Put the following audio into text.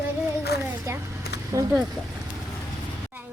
ഒരു കൈ കൂടെ വയ്ക്കാം. എന്നിട്ട് വെക്കാം.